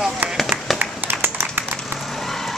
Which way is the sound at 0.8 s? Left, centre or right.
Right.